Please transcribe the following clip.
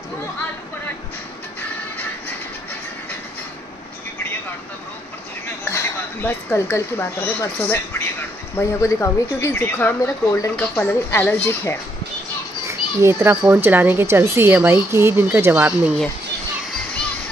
बस कल कल की बात हो रही है, परसों मैं भैया को दिखाऊंगी, क्योंकि ज़ुकाम मेरा cold and cough वाला नहीं, एलर्जिक है। ये इतना फ़ोन चलाने के चलसी है भाई कि जिनका जवाब नहीं है।